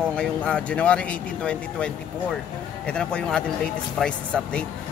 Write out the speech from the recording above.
Ngayong January 18, 2024. Ito na po yung ating latest prices update.